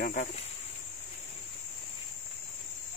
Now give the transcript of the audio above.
น้องครับ